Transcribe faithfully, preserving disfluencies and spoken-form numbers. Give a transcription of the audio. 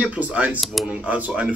vier plus eins Wohnung, also eine